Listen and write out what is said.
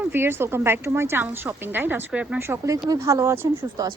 Viewers, welcome back to my channel Shopping Guide. আশা করি আপনারা সকলেই খুবই ভালো আছেন, সুস্থ আছেন।